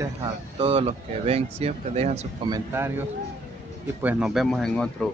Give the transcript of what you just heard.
A todos los que ven siempre, dejan sus comentarios y pues nos vemos en otro.